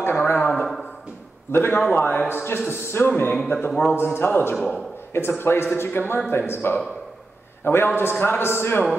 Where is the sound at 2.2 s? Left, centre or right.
Left.